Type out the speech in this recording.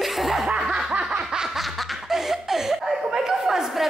Ai, como é que eu faço pra